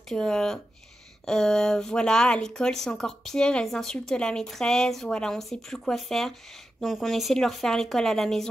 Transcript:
Que voilà, à l'école c'est encore pire, elles insultent la maîtresse, voilà, on sait plus quoi faire. Donc on essaie de leur faire l'école à la maison.